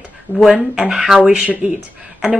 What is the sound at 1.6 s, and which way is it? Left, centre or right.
Speech, right.